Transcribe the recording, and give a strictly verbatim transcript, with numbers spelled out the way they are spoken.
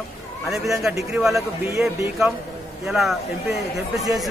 అదేవిధంగా డిగ్రీ వాళ్ళకు BA, BCom, ఇలా ఎంపీ ఎంపీసీఎస్.